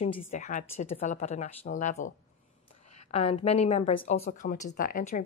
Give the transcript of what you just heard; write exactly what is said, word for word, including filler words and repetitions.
They had to develop at a national level. And many members also commented that entering